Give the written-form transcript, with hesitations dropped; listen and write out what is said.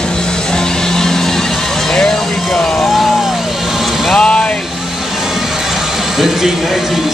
There we go. Nice. 15-19.